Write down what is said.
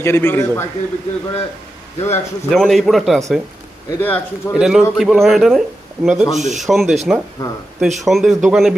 পাইকারি বিক্রি করে। পাইকারি বিক্রি করে কেউ 100। যেমন এই প্রোডাক্টটা আছে, এটা 140। এটা হলো কি বলা হয় এটা আপনাদের? সন্দেশ। সন্দেশ না? হ্যাঁ। তো এই সন্দেশ দোকানে।